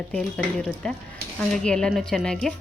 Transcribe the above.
ತೇಲ್ ಬಂದಿರುತ್ತೆ. ಹಾಗಾಗಿ ಎಲ್ಲನೂ ಚೆನ್ನಾಗಿ.